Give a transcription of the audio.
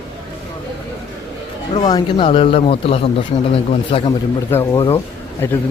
ഇവിടെ വാങ്ങിക്കുന്ന ആളുകളുടെ മുഖത്തുള്ള സന്തോഷം കണ്ടാൽ നിങ്ങൾക്ക് മനസ്സിലാക്കാൻ പറ്റും ഇവിടുത്തെ ഓരോ ഐറ്റത്തിനും.